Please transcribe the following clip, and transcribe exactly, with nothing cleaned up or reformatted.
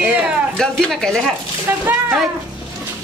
गलती ना कैले है।